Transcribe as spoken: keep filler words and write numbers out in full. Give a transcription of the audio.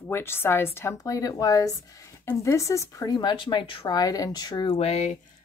which size template it was. And this is pretty much my tried and true way.